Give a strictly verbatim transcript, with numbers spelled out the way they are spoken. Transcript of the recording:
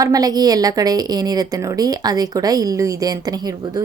Normal ಆಗಿ ಎಲ್ಲ ಕಡೆ ಏನಿರುತ್ತೆ ನೋಡಿ, ಅದೇ ಕೂಡ ಇಲ್ಲೂ ಇದೆ ಅಂತಲೇ ಹೇಳ್ಬೋದು.